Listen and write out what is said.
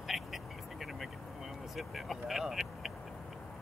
I was thinking of make it. I almost hit that one. Yeah.